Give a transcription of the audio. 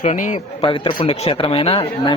లోని పవిత్ర పుణ్యక్షేత్రమైన.